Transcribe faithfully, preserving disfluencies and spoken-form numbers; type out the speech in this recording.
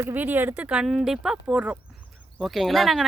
Video எடுத்து கண்டிப்பாக போடுறோம். ஓகேங்களா? நாங்கள்.